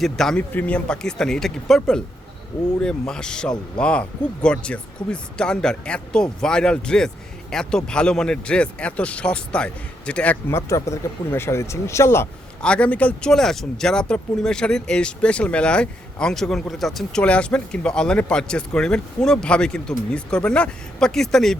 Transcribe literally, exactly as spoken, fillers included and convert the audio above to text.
যে দামি প্রিমিয়াম পাকিস্তানি, এটা কি পার্পল? ওরে মাশাল্লাহ, খুব গর্জিয়াস, খুবই স্ট্যান্ডার্ড, এত ভাইরাল ড্রেস, এত ভালো মানের ড্রেস, এত সস্তায়, যেটা একমাত্র আপনাদেরকে পূর্ণিমা শাড়ি দিচ্ছে। ইনশাল্লাহ আগামীকাল চলে আসুন। যারা আপনার পূর্ণিমা শাড়ির এই স্পেশাল মেলায় অংশগ্রহণ করতে চাচ্ছেন চলে আসবেন, কিংবা অনলাইনে পারচেস করে নেবেন, কোনোভাবে কিন্তু মিস করবেন না পাকিস্তানি।